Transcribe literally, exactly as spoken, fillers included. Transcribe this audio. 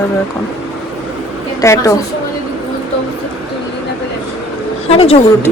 এখন ট্যাটো। আরে ঝগড়ুটি।